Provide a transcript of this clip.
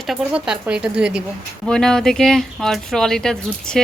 চেষ্টা করবো, তারপরে এটা ধুয়ে দিব। বোনা ওদিকে ওর ট্রলিটা ধুচ্ছে।